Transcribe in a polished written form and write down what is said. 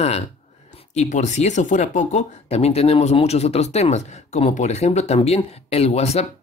Y por si eso fuera poco, también tenemos muchos otros temas, como por ejemplo también el WhatsApp.